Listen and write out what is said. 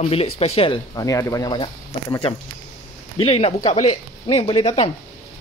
Bilik special. Ha, ni ada banyak-banyak macam-macam. Bila you nak buka balik? Ni boleh datang.